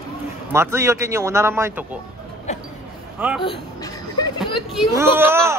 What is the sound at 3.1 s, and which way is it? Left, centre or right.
Speech, centre.